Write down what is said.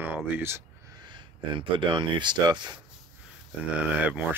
All these and put down new stuff, and then I have more